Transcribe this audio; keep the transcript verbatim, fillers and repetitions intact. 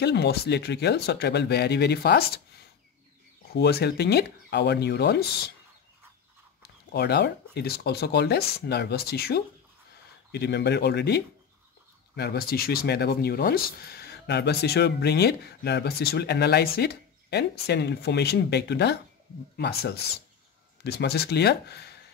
Mostly electrical, so travel very very fast. Who was helping it? Our neurons, or our, it is also called as nervous tissue. You remember it already. Nervous tissue is made up of neurons. Nervous tissue will bring it, nervous tissue will analyze it and send information back to the muscles. This much is clear.